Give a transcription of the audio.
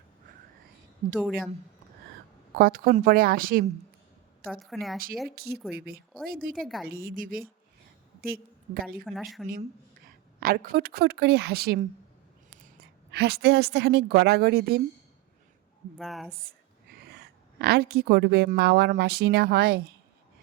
দৌড়াম, কতক্ষণ পরে আসিম, ততক্ষণে আসি আর কি কইবে, ওই দুইটা গালিই দিবে। দিক গালিখনা শুনিম আর খুট খুট করে হাসিম, হাসতে হাসতে খানিক গড়াগড়ি দিম, বাস। আর কি করবে, মাও আর মাসি না হয়।